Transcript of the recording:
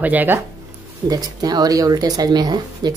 हो जाएगा, देख सकते हैं। और ये उल्टे साइज में है, देख।